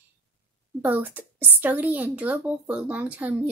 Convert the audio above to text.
Both sturdy and durable for long-term